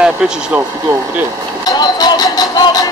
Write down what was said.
Bad bitches though if you go over there.